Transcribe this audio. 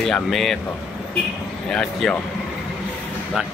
Ó. É aqui, ó. Na